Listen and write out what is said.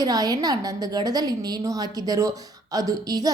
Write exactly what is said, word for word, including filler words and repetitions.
ರಾಯಣ್ಣ ನಂದಗಡದಲ್ಲಿ ನೇಣು ಹಾಕಿದ್ದರು. ಅದು ಈಗ.